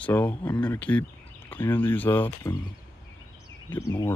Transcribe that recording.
So I'm gonna keep cleaning these up and get more.